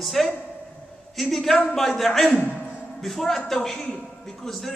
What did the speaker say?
Said he began by the ilm before at-tawheed, because there